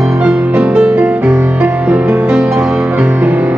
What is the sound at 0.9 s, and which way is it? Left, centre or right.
Music, right.